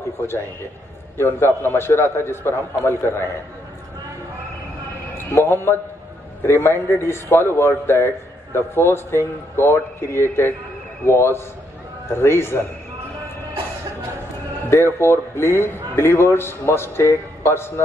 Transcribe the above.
हो जाएंगे। ये उनका अपना मशवरा था जिस पर हम अमल कर रहे हैं। Muhammad reminded his followers that the first thing God created was reason. Therefore, believers must take personal